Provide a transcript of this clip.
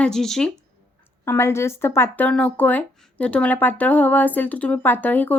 भाजीची. आम्हाला जास्त पातळ नको आहे. जर तुम्हाला पातळ हवं असेल तर तुम्ही पातळही करू.